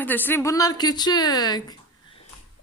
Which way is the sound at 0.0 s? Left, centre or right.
Centre.